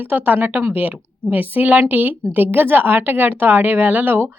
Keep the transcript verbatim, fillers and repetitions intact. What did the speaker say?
తన్నటం వేరు. మెస్సీ లాంటి దిగ్గజ ఆటగాడితో ఆడే వేళలో.